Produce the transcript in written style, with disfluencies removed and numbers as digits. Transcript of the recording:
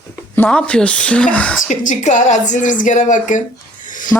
Ne yapıyorsun? Çocuklar Asil Rüzgar'a bakın.